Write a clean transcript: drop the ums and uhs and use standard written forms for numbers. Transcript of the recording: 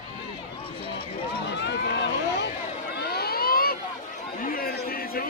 さあ、落ちましたぞ。いい。